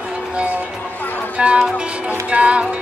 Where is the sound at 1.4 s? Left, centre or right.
Right.